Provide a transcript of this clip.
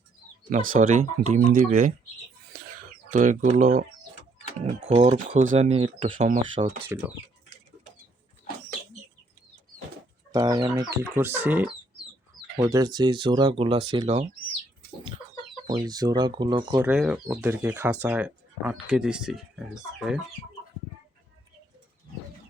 না সরি, ডিম দিবে। তো এগুলো ঘর খোঁজা নিয়ে একটু সমস্যা হচ্ছিল, তাই আমি কি করছি, ওদের যে জোড়াগুলো ছিল ওই জোড়াগুলো করে ওদেরকে খাঁচায় আটকে দিছি।